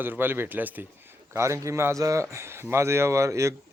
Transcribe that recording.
रुपयाला भेटले असते, कारण की माझं यावर एक.